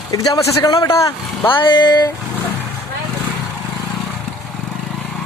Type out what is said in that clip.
Exam अच्छे से करना बेटा, बाय।